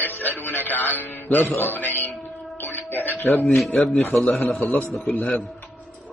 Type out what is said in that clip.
يسألونك عن لا القرنين قل يا ابني إحنا خلصنا كل هذا.